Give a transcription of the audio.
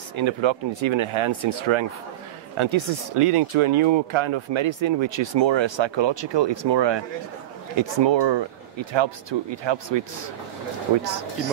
In the product, and it's even enhanced in strength. And this is leading to a new kind of medicine, which is more psychological. It helps with.